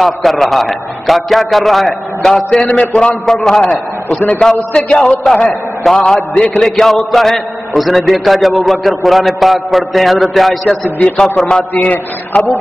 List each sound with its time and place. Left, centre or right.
0.0 s a man's voice: centre
11.1 s a man's voice: centre
11.7 s a man's voice: left